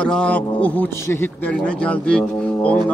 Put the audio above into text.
Arap Uhud şehitlerine geldik. Onlar